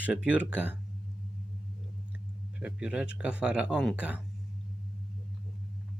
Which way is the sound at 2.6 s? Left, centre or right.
Centre.